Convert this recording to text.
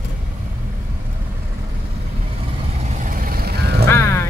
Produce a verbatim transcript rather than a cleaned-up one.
Aha.